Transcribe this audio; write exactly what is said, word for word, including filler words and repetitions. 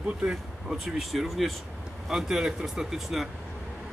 Buty oczywiście również antyelektrostatyczne.